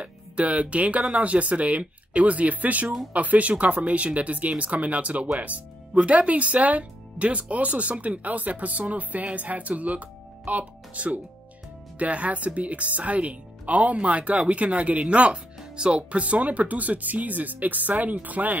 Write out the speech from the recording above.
The game got announced yesterday. It was the official confirmation that this game is coming out to the West. With that being said, there's also something else that Persona fans have to look up to that has to be exciting. Oh my god, we cannot get enough. So Persona producer teases exciting plan.